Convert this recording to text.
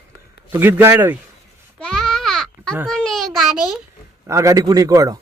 તો ગીત ગાય હવે. ગાડી. આ ગાડી કુની કોડો?